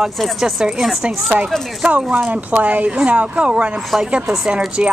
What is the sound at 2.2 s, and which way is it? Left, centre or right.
Speech, right.